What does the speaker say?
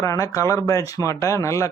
Colour batch மாட்டை நல்ல.